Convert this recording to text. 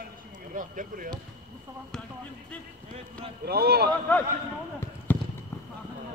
Emrah gel buraya. Bravo.